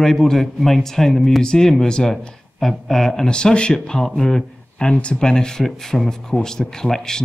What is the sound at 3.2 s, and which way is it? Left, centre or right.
Speech, centre.